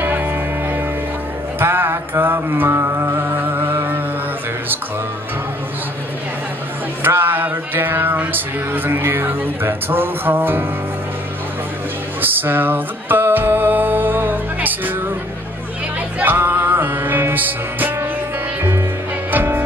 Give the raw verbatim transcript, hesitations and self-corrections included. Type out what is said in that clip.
Pack up mother's clothes, drive her down to the new Bethel home, sell the boat to Arneson.